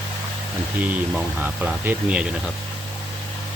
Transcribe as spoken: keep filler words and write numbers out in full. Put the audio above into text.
ท่านที่มองหาปลาเพศเมียอยู่นะครับ